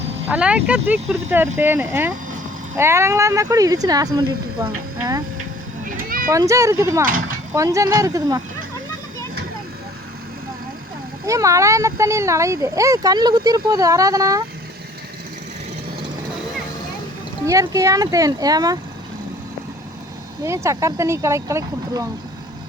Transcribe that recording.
அழகா தூக்கி கொடுத்துட்டாரு தேன். வேறங்களா இருந்தால் கூட இடிச்சு நாசம் பண்ணி விட்டுருப்பாங்க. கொஞ்சம் இருக்குதுமா, கொஞ்சம் தான் இருக்குதுமா. ஏ மழை என்ன தண்ணியில் நனையுது. ஏய் கண்ணில் குத்திர போகுது ஆராதனா. இயற்கையான தேன். ஏமா ஏன் சக்கரை தண்ணி கலக்கி கலக்கி கொடுத்துருவாங்க.